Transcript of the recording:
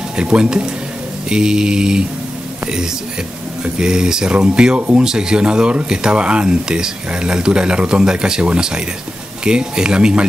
El puente, y que se rompió un seccionador que estaba antes, a la altura de la rotonda de calle Buenos Aires, que es la misma.